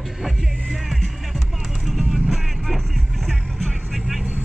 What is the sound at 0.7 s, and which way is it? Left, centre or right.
Music, centre.